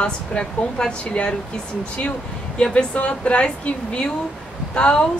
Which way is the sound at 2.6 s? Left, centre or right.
Left.